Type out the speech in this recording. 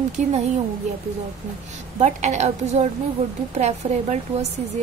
की नहीं होगी episiotomy, but an episiotomy would be preferable to a.